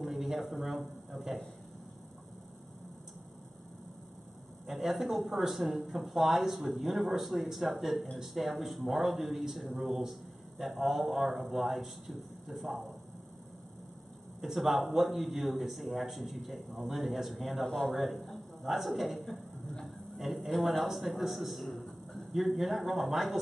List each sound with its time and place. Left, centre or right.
0.0 s a sound: centre
0.6 s a man's voice: centre
4.7 s a man's voice: centre
14.4 s a man's voice: centre
21.2 s a sound: centre
22.3 s a man's voice: centre